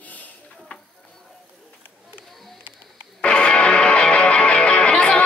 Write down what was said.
皆様。